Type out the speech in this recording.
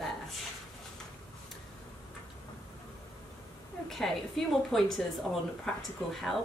There. Okay, a few more pointers on practical help.